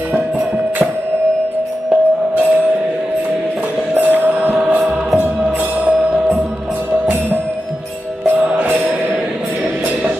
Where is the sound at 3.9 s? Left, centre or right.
Right.